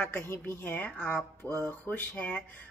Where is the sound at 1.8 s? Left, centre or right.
Left.